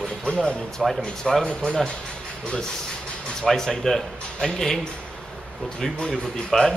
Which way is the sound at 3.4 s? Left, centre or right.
Centre.